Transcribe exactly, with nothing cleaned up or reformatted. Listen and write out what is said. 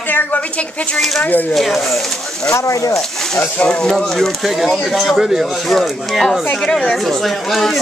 There, you want me to take a picture of you guys? Yeah, yeah, yeah. How do I do it? Oh, no, you don't take it. It's video. It's running. It's running. Oh, okay, get over there.